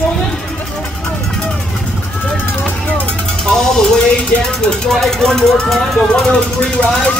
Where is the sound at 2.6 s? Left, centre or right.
Left.